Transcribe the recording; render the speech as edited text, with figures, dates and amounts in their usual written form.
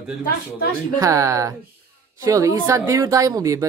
Taş gibi. Ha. Şey oluyor, insan devir daim oluyor.